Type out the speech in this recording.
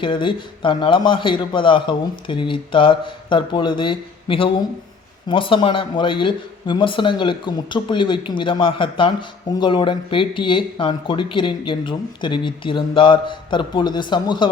தான் நலமாக இருப்பதாகவும் தெரிவித்தார். தற்பொழுது மிகவும் மோசமான முறையில் விமர்சனங்களுக்கு முற்றுப்புள்ளி வைக்கும் விதமாகத்தான் உங்களுடன் பேட்டியை நான் கொடுக்கிறேன் என்றும் தெரிவித்திருந்தார். தற்பொழுது சமூக.